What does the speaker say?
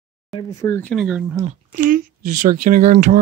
Night before your kindergarten, huh? Mm-hmm. Did you start kindergarten tomorrow?